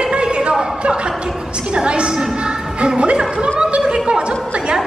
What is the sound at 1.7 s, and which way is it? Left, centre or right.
A woman's voice, right.